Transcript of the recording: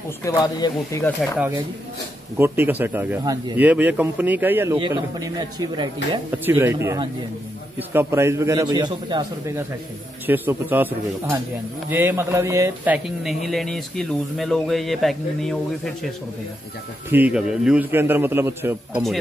उसके बाद ये गोटी का सेट आ गया जी। गोटी का सेट आ गया। हाँ जी। ये भैया कंपनी का है या लोकल? ये कंपनी में अच्छी वैरायटी है। अच्छी वैरायटी है। हाँ जी, हाँ जी, हाँ जी। इसका प्राइस वगैरह भैया? 650 रुपए का सेट है। 650 रुपए का। हाँ जी, हाँ जी। ये मतलब ये पैकिंग नहीं लेनी इसकी, लूज में लोगे ये पैकिंग नहीं होगी फिर 600 रुपए का। ठीक है भैया, लूज के अंदर मतलब अच्छे कम हो।